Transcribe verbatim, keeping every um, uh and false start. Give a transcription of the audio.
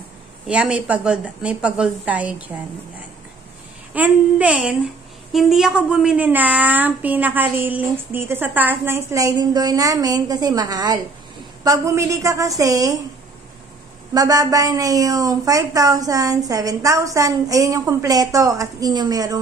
Yan, may pa-gold, may pa-gold tayo dyan. Yan. And then, hindi ako bumili ng pinaka-railings dito sa taas ng sliding door namin kasi mahal. Pag bumili ka kasi, mababa na yung five thousand, seven thousand, ayun yung kumpleto. As in yung merong